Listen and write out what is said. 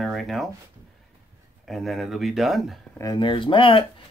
There right now, and then it'll be done. And there's Matt.